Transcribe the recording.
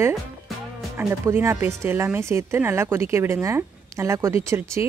அந்த புதினா பேஸ்ட் எல்லாமே சேர்த்து நல்லா கொதிக்க விடுங்க. நல்லா கொதிச்சிருச்சு.